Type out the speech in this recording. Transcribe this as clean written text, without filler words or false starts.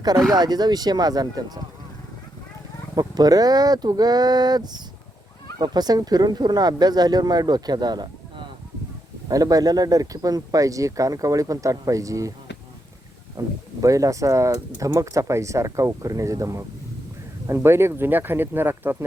करायच्या आधीचा विषय माझा आणि त्यांचा. मग परत उगाच पप्पासंग फिरून फिरून अभ्यास झाल्यावर माझ्या डोक्यात आला, अरे बैलाला डरकी पण पाहिजे, कानकवाळी पण ताट पाहिजे आणि बैल असा धमकचा पाहिजे, सारखा उकरण्याचे धमक. आणि बैल एक जुन्या खाणीतनं रक्तात.